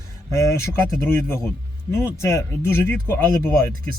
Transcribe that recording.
шукати другий двигун. Ну, це дуже рідко, але бувають такі.